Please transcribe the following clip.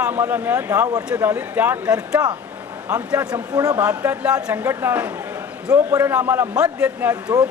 आम्हाला मिळालं 10 वर्ष झाली. त्याकरता आमच्या संपूर्ण भारतातल्या संघटना जोपर्यंत आम्हाला मत देत नाही तो.